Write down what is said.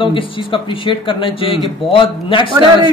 कि इस चीज को अप्रिशिएट करना चाहिए कि बहुत नेक्स्ट। और यार।